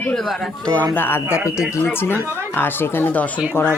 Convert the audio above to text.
তো আমরা আদ্যাপীঠে গিয়েছিলাম, আর সেখানে দর্শন করার।